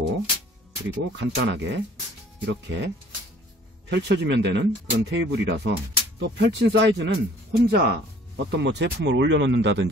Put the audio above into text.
그리고 간단하게 이렇게 펼쳐주면 되는 그런 테이블이라서, 또 펼친 사이즈는 혼자 어떤 뭐 제품을 올려놓는다든지.